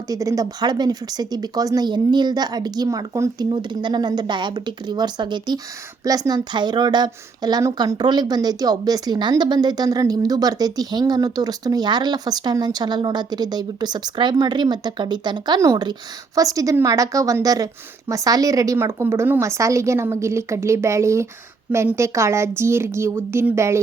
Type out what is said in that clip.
ಮತ್ತು ಇದರಿಂದ ಭಾಳ ಬೆನಿಫಿಟ್ಸ್ ಐತಿ. Because ನಾ ಎಣ್ಣೆ ಇಲ್ದ ಅಡ್ಗೆ ಮಾಡ್ಕೊಂಡು ತಿನ್ನೋದ್ರಿಂದ ನಂದು ಡಯಾಬಿಟಿಕ್ ರಿವರ್ಸ್ ಆಗೈತಿ. ಪ್ಲಸ್ ನನ್ನ ಥೈರಾಯ್ಡ ಎಲ್ಲನೂ ಕಂಟ್ರೋಲಿಗೆ ಬಂದೈತಿ. ಆಬ್ವಿಯಸ್ಲಿ ನಂದು ಬಂದೈತೆ ಅಂದ್ರೆ ನಿಮ್ಮದು ಬರ್ತೈತಿ. ಹೆಂಗೆ ಅನ್ನೋ ತೋರಿಸ್ತೀನಿ. ಯಾರೆಲ್ಲ ಫಸ್ಟ್ ಟೈಮ್ ನನ್ನ ಚಾನಲ್ ನೋಡತ್ತೀರಿ, ದಯವಿಟ್ಟು ಸಬ್ಸ್ಕ್ರೈಬ್ ಮಾಡಿರಿ ಮತ್ತು ಕಡಿ ತನಕ ನೋಡಿರಿ. ಫಸ್ಟ್ ಇದನ್ನು ಮಾಡೋಕೆ ಒಂದರ ಮಸಾಲೆ ರೆಡಿ ಮಾಡ್ಕೊಂಬಿಡೋನು. ಮಸಾಲೆಗೆ ನಮಗಿಲ್ಲಿ ಕಡ್ಲೆಬ್ಯಾಳೆ, ಮೆಂತ್ಯಕಾಳು, ಜೀರಿಗೆ, ಉದ್ದಿನ ಬ್ಯಾಳೆ.